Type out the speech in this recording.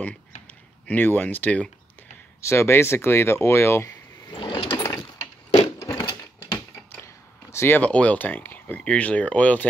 them. New ones too. So basically the oil, so you have an oil tank. Usually your oil tank.